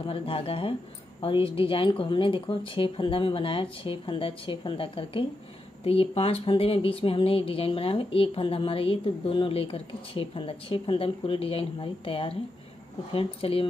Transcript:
हमारा धागा है और इस डिज़ाइन को हमने देखो 6 फंदा में बनाया, 6 फंदा 6 फंदा करके। तो ये 5 फंदे में बीच में हमने ये डिज़ाइन बनाया है, एक फंदा हमारा ये, तो दोनों लेकर के 6 फंदा, 6 फंदा में पूरी डिज़ाइन हमारी तैयार है। तो फ्रेंड्स चलिए।